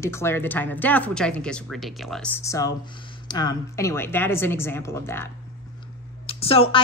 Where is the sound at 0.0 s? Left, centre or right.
Centre.